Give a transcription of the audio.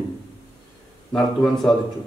നടത്തുവാൻ സാധിച്ചു.